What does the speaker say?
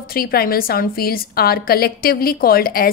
Three primal sound fields are collectively called as